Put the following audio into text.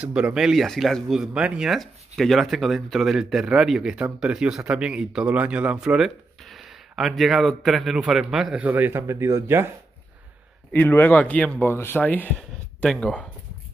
Bromelias y las guzmanias, que yo las tengo dentro del terrario, que están preciosas también y todos los años dan flores. Han llegado tres nenúfares más, esos de ahí están vendidos ya. Y luego aquí en bonsai tengo.